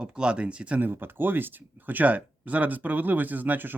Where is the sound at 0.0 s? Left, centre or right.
Centre.